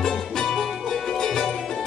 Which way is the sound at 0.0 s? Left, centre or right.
Centre.